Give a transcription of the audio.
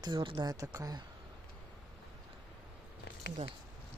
Твердая такая. Да.